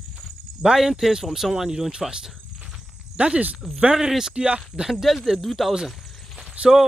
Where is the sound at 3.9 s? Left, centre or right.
Centre.